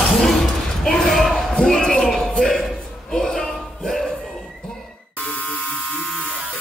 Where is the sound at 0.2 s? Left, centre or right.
Centre.